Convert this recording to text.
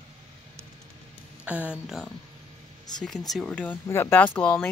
And so you can see what we're doing. We got basketball and they